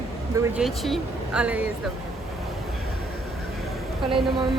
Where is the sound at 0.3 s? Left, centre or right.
Centre.